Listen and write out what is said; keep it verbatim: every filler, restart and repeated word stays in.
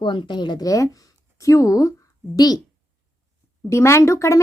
ಅಂತ ಹೇಳಿದ್ರೆ Q D demand ಕಡಿಮೆ.